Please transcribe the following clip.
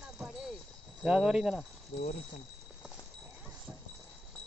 இதோ வரீங்கண்ணா. ஒரு நிமிஷம்.